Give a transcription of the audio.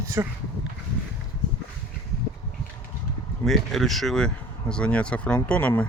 Ми вирішили зайнятися фронтонами.